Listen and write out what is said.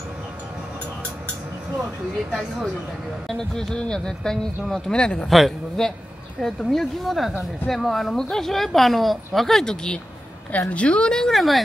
ソース入れたい方言うんだけど。の駐車場には絶対にそのまま止めないでください、ということで、みゆきモダンさんですね。もう昔はやっぱ若い時、10年ぐらい前。